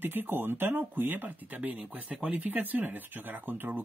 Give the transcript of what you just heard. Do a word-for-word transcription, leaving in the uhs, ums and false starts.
Che contano. Qui è partita bene in queste qualificazioni, adesso giocherà contro.